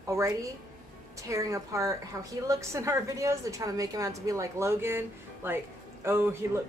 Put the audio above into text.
Already tearing apart how he looks in our videos. They're trying to make him out to be like Logan, like, oh, he looked.